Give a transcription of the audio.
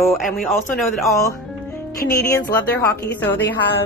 And we also know that all Canadians love their hockey, so they have